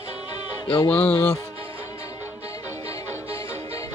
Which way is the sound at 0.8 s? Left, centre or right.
Left.